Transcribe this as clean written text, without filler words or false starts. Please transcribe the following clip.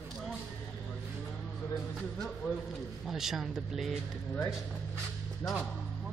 So then this is the oil cooler. Malshan the blade. Alright. Now.